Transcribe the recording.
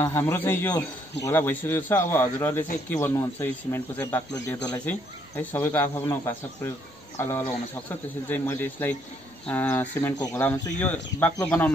हाम्रो चाहिँ यो घोला भइसकेको छ। अब हजुरहरूले चाहिँ के भन्नुहुन्छ यो सिमेन्टको चाहिँ बाक्लो लेदोलाई चाहिँ है, सबैको आफ्नो भाषा प्रयोग अलग अलग हुनसक्छ, त्यसैले चाहिँ मैले यसलाई सिमेन्टको घोला भन्छु। यो बाक्लो बनाउन।